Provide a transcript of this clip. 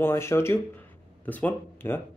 One I showed you, this one, yeah.